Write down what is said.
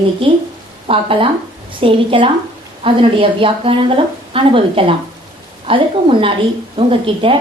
இன்னைக்கு பார்க்கலாம், சேவிக்கலாம், அதனுடைய வியாக்கியானங்களும் அனுபவிக்கலாம். அதுக்கு முன்னாடி உங்ககிட்ட